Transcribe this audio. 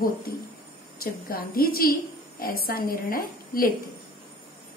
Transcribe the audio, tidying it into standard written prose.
होती, जब गांधी जी ऐसा निर्णय लेते।